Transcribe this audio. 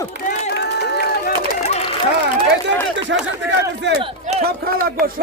হ্যাঁ, এই যে কিন্তু শেষের দিকে পড়ছে, সব খাওয়া লাগবো।